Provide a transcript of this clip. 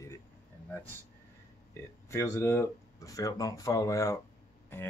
It, and that's it. Fills it up. The felt don't fall out.